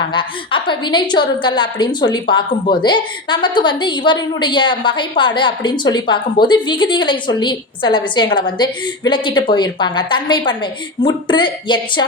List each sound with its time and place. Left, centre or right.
0.1 s a woman's voice: centre